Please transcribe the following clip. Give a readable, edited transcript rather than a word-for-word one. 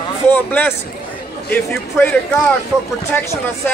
For a blessing, if you pray to God for protection or